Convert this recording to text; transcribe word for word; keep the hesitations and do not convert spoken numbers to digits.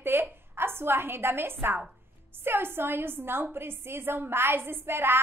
Ter a sua renda mensal. Seus sonhos não precisam mais esperar.